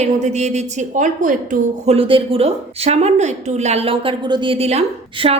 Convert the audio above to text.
এর মধ্যে দিয়ে দিচ্ছি অল্প একটু হলুদের গুঁড়ো, সামান্য একটু লাল লঙ্কার গুঁড়ো দিয়ে দিলাম, স্বাদ।